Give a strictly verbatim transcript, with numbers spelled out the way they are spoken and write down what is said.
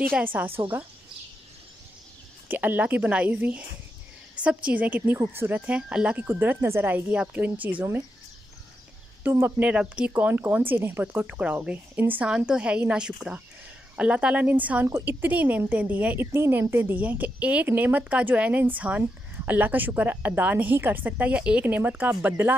का एहसास होगा कि अल्लाह की बनाई हुई सब चीज़ें कितनी खूबसूरत हैं। अल्लाह की कुदरत नज़र आएगी आपके इन चीज़ों में। तुम अपने रब की कौन कौन सी नेमत को ठुकराओगे? इंसान तो है ही ना शुक्रा। अल्लाह ताला ने इंसान को इतनी नेमतें दी हैं, इतनी नेमतें दी हैं कि एक नेमत का जो है ना इंसान अल्लाह का शुक्र अदा नहीं कर सकता, या एक नेमत का बदला।